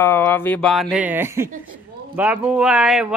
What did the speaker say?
अभी बांधे हैं बाबू आए।